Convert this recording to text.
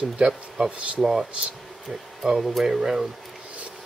Depth of slots, like all the way around.